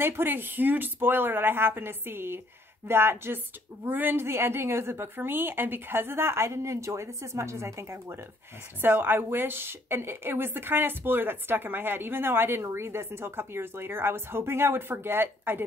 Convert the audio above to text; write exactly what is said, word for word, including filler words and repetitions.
They put a huge spoiler that I happened to see that just ruined the ending of the book for me, and because of that, I didn't enjoy this as much mm. as I think I would have. So I wish, and it, it was the kind of spoiler that stuck in my head, even though I didn't read this until a couple years later, I was hoping I would forget I didn't.